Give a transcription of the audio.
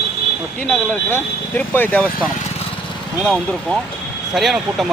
நம்ம டி நகரில் இருக்கிற திருப்பதி தேவஸ்தானம் அங்கே தான் வந்திருக்கோம். சரியான கூட்டமாக.